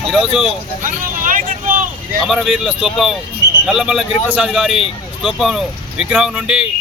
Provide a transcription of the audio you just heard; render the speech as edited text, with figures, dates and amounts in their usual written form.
ఈరోజు అమరవీరుల స్తూపం నల్లమల్ల గిరిప్రసాద్ గారి స్తూపం విగ్రహం నుండి